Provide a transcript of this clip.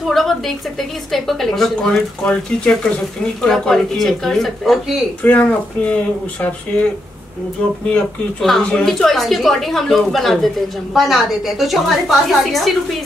थोड़ा बहुत देख सकते हैं कि इस टाइप का कलेक्शन है, क्वालिटी चेक कर सकते हैं, क्या क्वालिटी चेक कर सकते हैं। ओके। फिर हम अपने हिसाब से जो अपनी आपकी चॉइस है, उनकी चॉइस के अकॉर्डिंग हम लोग बना देते हैं, बना देते हैं। तो जो हमारे पास आ गया 60 रुपीज।